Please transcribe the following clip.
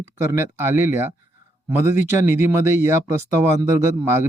करण्यात आलेल्या मदतीच्या निधीमध्ये या प्रस्तावाअंतर्गत मागणी.